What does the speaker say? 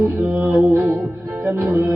เก่า กันไหม